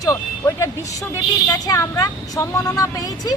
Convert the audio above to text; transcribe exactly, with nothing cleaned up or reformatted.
ওইটা বিশ্বব্যাপীর কাছে আমরা সম্মাননা পেয়েছি।